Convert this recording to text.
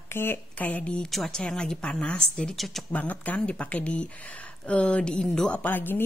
Kayak di cuaca yang lagi panas, jadi cocok banget kan dipakai di Indo, apalagi.